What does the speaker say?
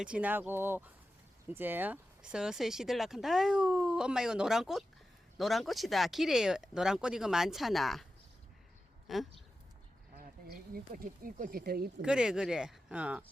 지나고 이제 서서히 시들락한다. 아유, 엄마 이거 노란 꽃, 노란 꽃이다. 길에 노란 꽃 이거 많잖아. 어? 아, 이 꽃이 더 이쁘네. 그래, 그래. 어.